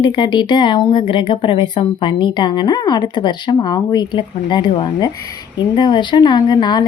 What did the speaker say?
வீடு கட்டிட்டு அவங்க கிரகப்பிரவேசம் பண்ணிட்டாங்கன்னா அடுத்த வருஷம் அவங்க வீட்டில் கொண்டாடுவாங்க. இந்த வருஷம் நாங்கள் 4